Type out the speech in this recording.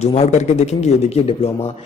Zoom out करके देखेंगे, ये देखिए डिप्लोमा।